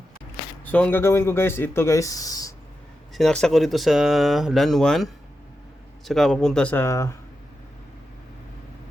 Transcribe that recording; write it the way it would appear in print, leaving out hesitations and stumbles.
So ang gagawin ko guys, ito guys, sinaksak ko dito sa LAN 1, saka papunta sa